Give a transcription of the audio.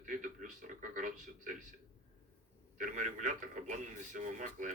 До плюс 40 градусів Цельсія. Терморегулятор обладнаний сьомома клемами.